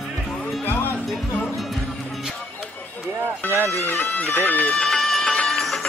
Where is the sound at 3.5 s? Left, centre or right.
Right.